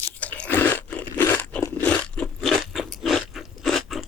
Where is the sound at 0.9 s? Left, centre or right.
Left.